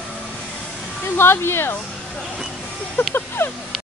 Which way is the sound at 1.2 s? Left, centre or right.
Left.